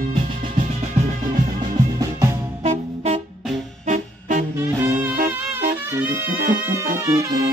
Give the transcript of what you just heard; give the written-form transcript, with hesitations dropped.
(no speech)